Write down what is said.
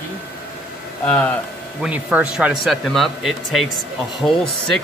When you first try to set them up, it takes a whole 6